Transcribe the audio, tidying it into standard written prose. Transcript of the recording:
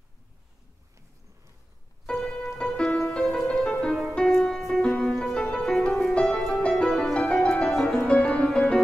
(no speech)